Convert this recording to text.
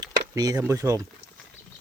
นี่ท่านผู้ชม